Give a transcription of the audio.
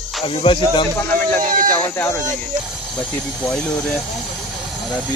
अभी बस ये दम 15 मिनट लगेंगे, चावल तैयार हो जाएंगे। बस ये भी बॉईल हो रहे हैं और अभी।